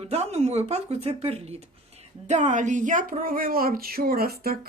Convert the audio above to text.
В даному випадку це перліт. Далі я провела вчора стакан.